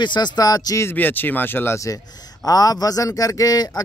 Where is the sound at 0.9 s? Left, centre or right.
Left.